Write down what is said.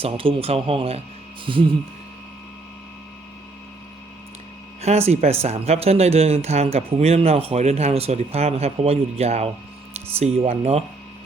2 ทุ่มเข้าห้องแล้ว 5483 ครับ ท่านใดเดินทางกับภูมิลำเนาขอให้เดินทางโดยสวัสดิภาพนะครับ เพราะว่าหยุดยาว 4 วันเนาะ